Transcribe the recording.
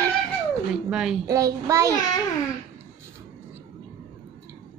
លេខ3 លេខ3។